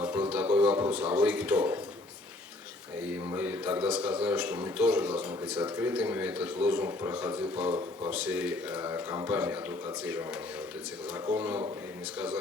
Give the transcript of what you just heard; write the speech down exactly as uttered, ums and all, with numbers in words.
Был такой вопрос: а вы кто? И мы тогда сказали, что мы тоже должны быть открытыми. Этот лозунг проходил по, по всей э, кампании адвокацирования вот этих законов. И мы сказали,